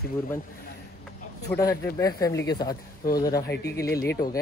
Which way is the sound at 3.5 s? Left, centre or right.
Left.